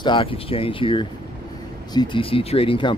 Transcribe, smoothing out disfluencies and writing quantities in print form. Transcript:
Stock Exchange here, CTC Trading Company.